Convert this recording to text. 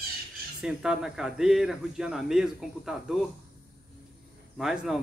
Sentado na cadeira, rodeando a mesa, o computador. Mas não,